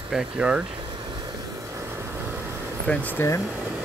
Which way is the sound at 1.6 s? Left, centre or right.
Right.